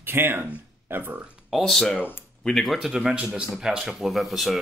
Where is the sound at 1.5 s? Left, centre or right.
Centre.